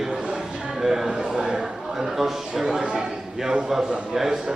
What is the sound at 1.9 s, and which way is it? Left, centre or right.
Speech, centre.